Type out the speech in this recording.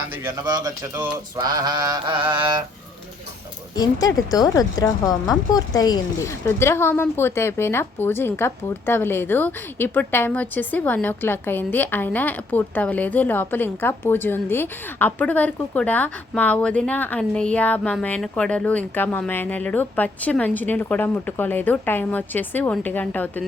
దివ్యన్నవో గచ్చతు స్వాహా. ఇంతటితో రుద్రహోమం పూర్తయింది. రుద్రహోమం పూర్తయిపోయినా పూజ ఇంకా పూర్తవ్వలేదు. ఇప్పుడు టైం వచ్చేసి 1 o'clock అయింది, అయినా పూర్తవ్వలేదు. లోపల ఇంకా పూజ ఉంది. అప్పటి వరకు కూడా మా వదిన, అన్నయ్య, మా మేనకోడలు ఇంకా మా మేనల్లుడు పచ్చి మంచినీళ్ళు కూడా ముట్టుకోలేదు. టైం వచ్చేసి 1 గంట అవుతుంది.